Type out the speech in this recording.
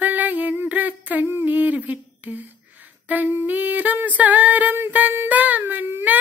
பல என்று கண்ணீர் விட்டு தண்ணீரும் சாரும் தந்த மன்ன.